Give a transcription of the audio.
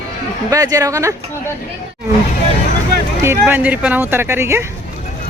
ಬಾ ಜೇರ, ಹೋಗೋಣ. ಇಲ್ಲಿ ಬಂದಿರಿಪ್ಪ ನಾವು ತರಕಾರಿಗೆ.